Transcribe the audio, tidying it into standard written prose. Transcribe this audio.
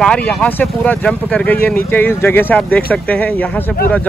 Car यहाँ से पूरा जंप कर गई है नीचे, इस जगह से आप देख सकते हैं यहाँ से पूरा।